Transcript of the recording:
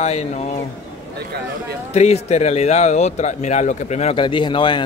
Ay, no. El calor, viejo. Triste realidad, otra. Mira, lo que primero que les dije, no vayan a